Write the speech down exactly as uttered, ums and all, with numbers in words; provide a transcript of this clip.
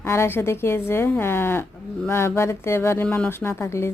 আর এসে দেখি যে বাড়িতে বাড়ির মানুষ না থাকলে।